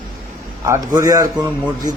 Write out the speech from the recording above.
আটঘরিয়ার কোনো মসজিদ।